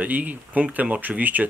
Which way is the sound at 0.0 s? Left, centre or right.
Right.